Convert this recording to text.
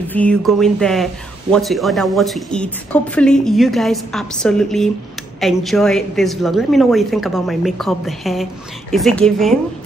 Review, going there, what we order, what we eat. Hopefully you guys absolutely enjoy this vlog. Let me know what you think about my makeup, the hair. Is it giving?